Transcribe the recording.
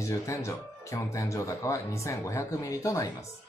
重天井、基本天井高は2500ミリとなります。